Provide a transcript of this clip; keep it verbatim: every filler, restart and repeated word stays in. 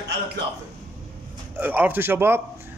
على ثلاثة. عرفتوا شباب؟